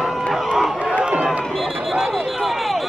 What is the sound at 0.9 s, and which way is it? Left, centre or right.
Run, right.